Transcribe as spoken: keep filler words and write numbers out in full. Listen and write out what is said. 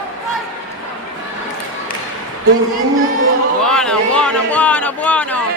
Buono, buono, buono, buono.